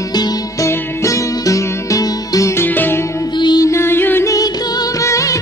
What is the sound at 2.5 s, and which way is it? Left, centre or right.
Music, left.